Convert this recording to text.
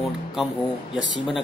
कम हो या सीमन।